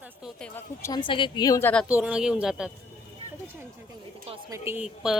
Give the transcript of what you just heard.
असतो तेव्हा खूप छान सगळे घेऊन जातात, तोरणं घेऊन जातात. सगळं छान छान ठेवलं इथे, कॉस्मेटिक.